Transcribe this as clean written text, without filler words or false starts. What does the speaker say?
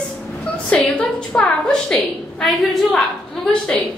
Não sei, eu tô aqui tipo, ah, gostei. Aí viro de lado, não gostei.